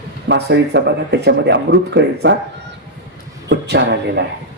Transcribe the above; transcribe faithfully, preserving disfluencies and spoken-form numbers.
मासळीचा बघा, त्याच्यामध्ये अमृतकळीचा उच्चार आलेला आहे.